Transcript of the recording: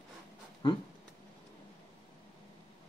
Hmm?